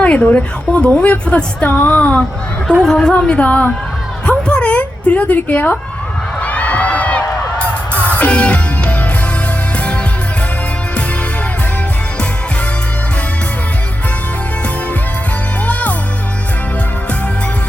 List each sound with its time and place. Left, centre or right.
0.0 s a woman's voice: left
2.8 s speech: centre
4.3 s a sound: centre
6.4 s crowd: left
7.9 s music: left
15.6 s music: left